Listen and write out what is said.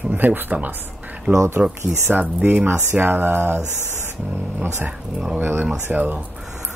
Me gusta más. Lo otro quizá demasiadas, no sé, no lo veo demasiado.